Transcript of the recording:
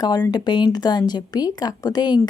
కావాలంటే పెయింట్తో అని చెప్పి. కాకపోతే ఇంకా.